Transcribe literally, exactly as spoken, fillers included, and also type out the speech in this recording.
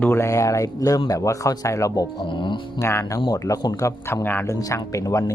ดูแลอะไรเริ่มแบบว่าเข้าใจระบบของงานทั้งหมด แล้วคุณก็ทำงานเรื่องช่างเป็นวันนึง